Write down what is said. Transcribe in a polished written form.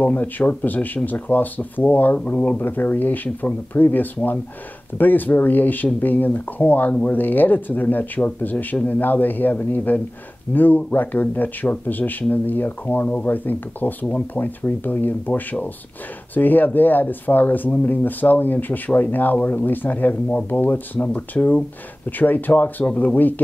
Net short positions across the floor with a little bit of variation from the previous one. The biggest variation being in the corn, where they added to their net short position, and now they have an even new record net short position in the corn over, I think, close to 1.3 billion bushels. So you have that as far as limiting the selling interest right now, or at least not having more bullets. Number two, the trade talks over the weekend.